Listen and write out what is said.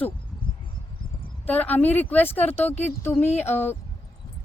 तर आम्ही रिक्वेस्ट करतो की तुम्ही.